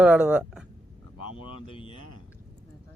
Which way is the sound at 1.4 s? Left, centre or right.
Left.